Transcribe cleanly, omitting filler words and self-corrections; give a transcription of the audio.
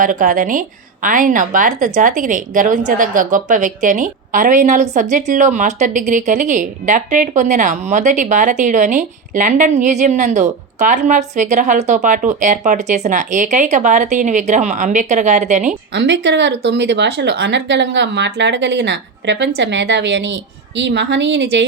కాదని, ఆయన భారత జాతిని గర్వించదగ్గ గొప్ప వ్యక్తి అని, 64 సబ్జెక్టుల్లో మాస్టర్ డిగ్రీ కలిగి డాక్టరేట్ పొందిన మొదటి భారతీయుడు అని, లండన్ మ్యూజియం నందు కార్ల్ మార్క్స్ విగ్రహాలతో పాటు ఏర్పాటు చేసిన ఏకైక భారతీయుని విగ్రహం అంబేద్కర్ గారిదని, అంబేద్కర్ గారు 9 భాషలు అనర్గళంగా మాట్లాడగలిగిన ప్రపంచ మేధావి అని, ఈ మహనీయుని.